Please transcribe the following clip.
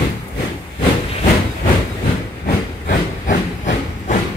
(no speech)